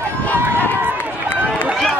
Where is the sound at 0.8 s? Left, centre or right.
Right.